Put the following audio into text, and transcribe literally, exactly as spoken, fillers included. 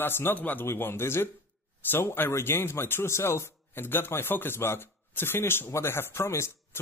That's not what we want, is it? So I regained my true self and got my focus back to finish what I have promised.